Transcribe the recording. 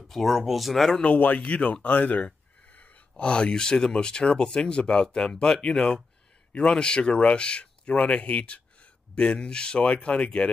Deplorables, and I don't know why you don't either. Ah, you say the most terrible things about them, but, you know, you're on a sugar rush, you're on a hate binge, so I kind of get it.